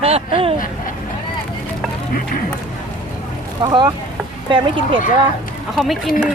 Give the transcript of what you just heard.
อ๋อแฟนไม่กินเผ็ดใช่ป่ะ เขาไม่กิน